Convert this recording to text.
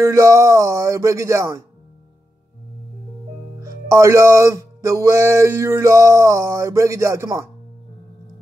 You lie. Break it down. I love the way you lie. Break it down. Come on.